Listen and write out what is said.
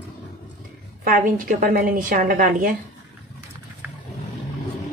5 inch के ऊपर मैंने निशान लगा लिया है।